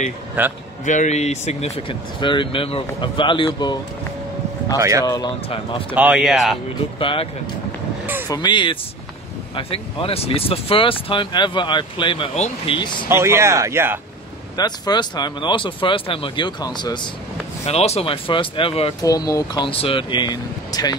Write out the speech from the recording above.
Huh? Very significant, very memorable, valuable after a long time. After many years, we look back, and for me, it's, I think honestly, it's the first time ever I play my own piece. Oh yeah. That's first time, and also first time McGill concerts, and also my first ever formal concert in 10